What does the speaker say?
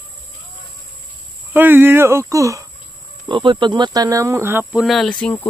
Ay, Ginoo ko. Mapoy pagmata na mo, hapon na, alas 5.